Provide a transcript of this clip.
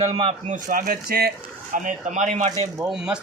ચેનલમાં આપનું સ્વાગત છે અને તમારી માટે બહુ મસ્ત.